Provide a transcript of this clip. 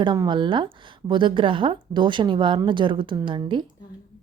వల్ల బుధగ్రహ దోష నివారణ జరుగుతుందండి.